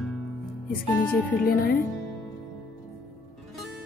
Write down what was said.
इसके नीचे फिर लेना है।